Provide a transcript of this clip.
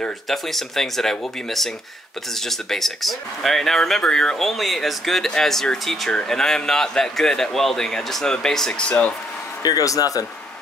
There's definitely some things that I will be missing, but this is just the basics. All right, now remember, you're only as good as your teacher, and I am not that good at welding. I just know the basics, so here goes nothing.